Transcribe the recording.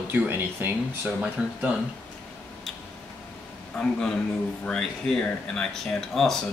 Do anything, so my turn's done. I'm gonna move right here, and I can't also